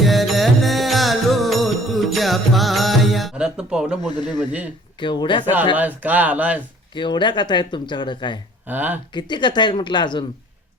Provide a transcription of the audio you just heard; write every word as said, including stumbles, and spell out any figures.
चरण आलो तुझ्या पाया. घरात पावलं मोजली म्हणजे कसा केवढ्या कथा आलायस, काय आलायस? केवढ्या कथा आहेत तुमच्याकडे काय? हा. किती कथा आहेत म्हटलं अजून?